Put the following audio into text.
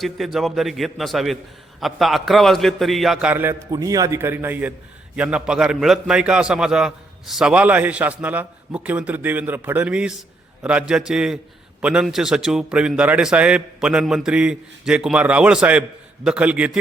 ते जबाबदारी घेत नसावेत. आत्ता 11 वाजले तरी या कार्यालयात कुणीही अधिकारी नाही आहेत. यांना पगार मिळत नाही का, असा माझा सवाल आहे शासनाला. मुख्यमंत्री देवेंद्र फडणवीस, राज्याचे पणनचे सचिव प्रवीण दराडे साहेब, पणन मंत्री जयकुमार रावळ साहेब दखल घेतील.